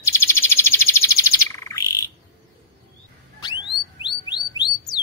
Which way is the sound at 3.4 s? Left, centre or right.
Centre.